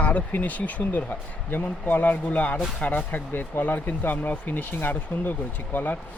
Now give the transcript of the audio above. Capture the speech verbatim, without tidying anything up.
আরও ফিনিশিং সুন্দর হয়। যেমন কলারগুলো আরও খাড়া থাকবে, কলার কিন্তু আমরা ফিনিশিং আরও সুন্দর করেছি কলার।